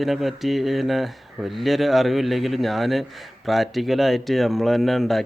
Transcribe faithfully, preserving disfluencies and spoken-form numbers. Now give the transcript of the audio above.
ഇതിനെപ്പറ്റി പിന്നെ വലിയൊരു അറിവില്ലെങ്കിലും ഞാൻ പ്രാക്ടിക്കലായിട്ട് നമ്മൾ തന്നെ ഉണ്ടാക്കി.